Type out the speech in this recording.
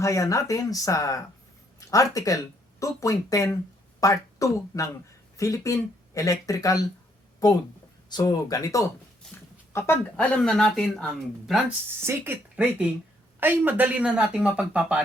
Matunghayan natin sa Article 2.10 Part 2 ng Philippine Electrical Code. So, ganito. Kapag alam na natin ang branch circuit rating, ay madali na nating mapagpapare.